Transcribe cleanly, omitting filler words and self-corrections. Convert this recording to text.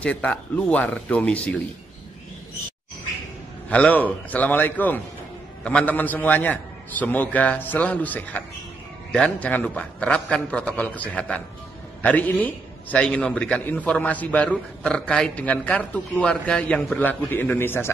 Cetak luar domisili. Halo, Assalamualaikum teman-teman semuanya. Semoga selalu sehat. Dan jangan lupa terapkan protokol kesehatan. Hari ini saya ingin memberikan informasi baru terkait dengan kartu keluarga yang berlaku di Indonesia saat.